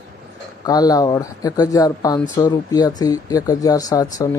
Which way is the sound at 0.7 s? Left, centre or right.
Centre.